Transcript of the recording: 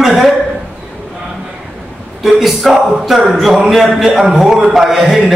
है? तो इसका उत्तर जो हमने अपने अनुभवों में पाया है,